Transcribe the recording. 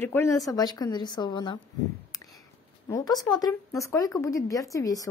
Прикольная собачка нарисована. Ну, посмотрим, насколько будет Берти весело.